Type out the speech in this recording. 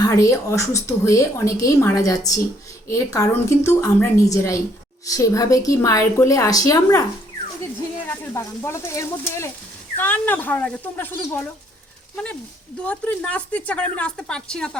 হারে অসুস্থ হয়ে অনেকেই মারা যাচ্ছি। এর কারণ কিন্তু আমরা নিজেরাই। সেভাবে কি মায়ের কোলে আসি আমরা? এই যে ঝিঙে গাছের বাগান, বলো তো এর মধ্যে এলে কার না ভালো লাগে? তোমরা শুধু বলো। মানে দুহাত তুলে নাচতে ইচ্ছা করে, আমি নাচতে পারছি না।